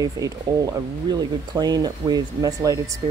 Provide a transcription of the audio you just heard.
It all a really good clean with methylated spirit.